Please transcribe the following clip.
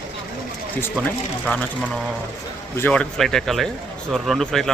తీసుకొని ఇంకా నుంచి మనం విజయవాడకి ఫ్లైట్ ఎక్కాలి. సో రెండు ఫ్లైట్లు.